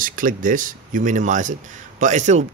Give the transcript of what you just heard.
Click this, you minimize it, but it still